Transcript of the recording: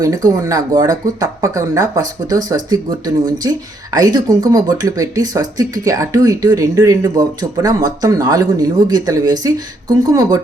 వెనుక ఉన్న గోడకు తప్పకుండా పసుపుతో స్వస్తిక్ గుర్తుని ఉంచి 5 కుంకుమ బొట్లు పెట్టి స్వస్తిక్కి అటు ఇటు 2 2 చొప్పున మొత్తం 4 నిలువు గీతలు వేసి కుంకుమ బొట్టు.